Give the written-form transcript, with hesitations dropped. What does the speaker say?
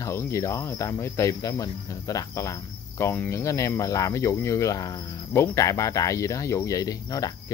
Hưởng gì đó người ta mới tìm tới mình, người ta đặt ta làm. Còn những anh em mà làm ví dụ như là 4 trại 3 trại gì đó, ví dụ vậy đi, nó đặt.